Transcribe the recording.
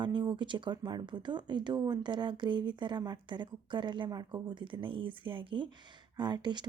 ನೀವು ಹೋಗಿ ಚೆಕ್ಔಟ್ ಮಾಡ್ಬೋದು. ಇದು ಒಂಥರ ಗ್ರೇವಿ ಥರ ಮಾಡ್ತಾರೆ, ಕುಕ್ಕರಲ್ಲೇ ಮಾಡ್ಕೋಬೋದು ಇದನ್ನು ಈಸಿಯಾಗಿ. ಟೇಸ್ಟ್.